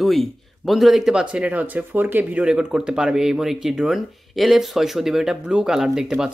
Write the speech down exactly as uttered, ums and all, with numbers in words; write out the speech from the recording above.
দুই। বন্ধুরা দেখতে পাচ্ছেন এটা হচ্ছে ফোর কে ভিডিও রেকর্ড করতে পারবে এমন একটি drone L F ছয়শো দেবে, এটা ব্লু কালার দেখতে পাচ্ছেন।